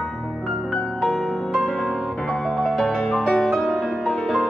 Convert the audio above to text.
(no speech)